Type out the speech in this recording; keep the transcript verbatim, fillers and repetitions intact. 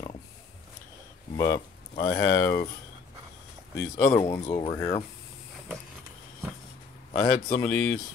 But I have these other ones over here. I had some of these.